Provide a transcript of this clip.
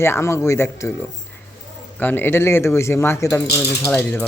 আমাকেই দেখতে হইব, কারণ এটা লেগে তো কইছে মাকে তো আমি কোনোদিন ফালাই দিতে পারবো।